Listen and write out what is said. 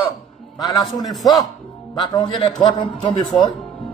Bah la sonne fort. Bâton il est trop tombé fort.